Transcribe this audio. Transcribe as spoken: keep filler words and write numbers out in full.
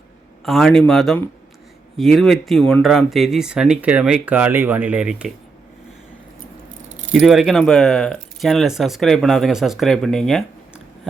ஆனி மாதம் இருபத்தி ஒன்றாம் தேதி சனிக்கிழமை காலை வானிலை அறிக்கை. இது வரைக்கும் நம்ம சேனலை சப்ஸ்கிரைப் பண்ணாதவங்க சப்ஸ்கிரைப் பண்ணிங்க.